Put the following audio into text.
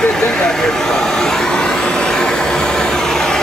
Dent down here.